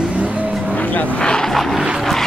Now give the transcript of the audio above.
Klasse.